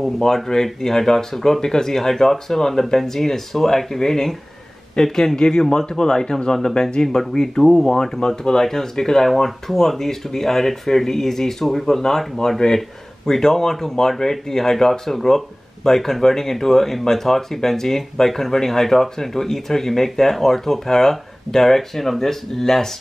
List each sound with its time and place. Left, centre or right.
0.0 s speech: centre